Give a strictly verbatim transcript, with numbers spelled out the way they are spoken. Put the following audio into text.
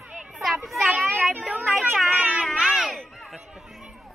Subscribe to my channel.